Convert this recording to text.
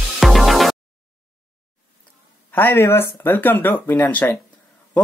Hi viewers, welcome to Win and Shine.